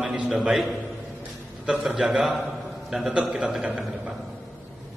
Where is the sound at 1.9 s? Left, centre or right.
Centre.